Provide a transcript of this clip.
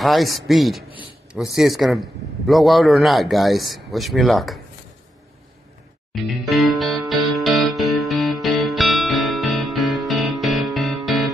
High speed. We'll see if it's gonna blow out or not, guys. Wish me luck.